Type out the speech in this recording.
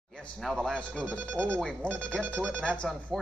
Yes, now the last clue. Oh, we won't get to it, and that's unfortunate.